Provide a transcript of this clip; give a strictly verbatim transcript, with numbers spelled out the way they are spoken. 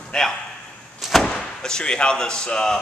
Now, let's show you how this uh,